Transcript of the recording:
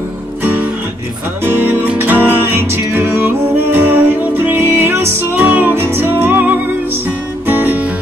If I'm inclined to, an eye or three or so guitars.